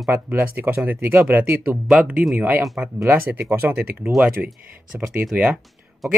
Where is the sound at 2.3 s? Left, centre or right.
Right.